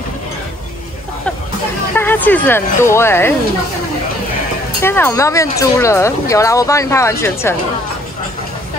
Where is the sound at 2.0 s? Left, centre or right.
Centre.